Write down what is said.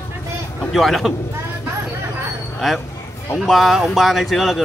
Học giỏi lắm. Đấy, ông ba ngày xưa là.